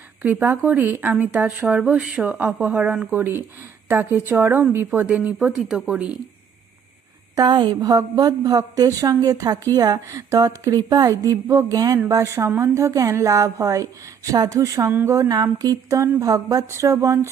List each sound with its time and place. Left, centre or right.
0.2 s speech: right
5.5 s speech: centre
7.3 s a woman's voice: right
12.5 s a woman's voice: right
15.5 s a woman's voice: right
16.6 s a woman's voice: right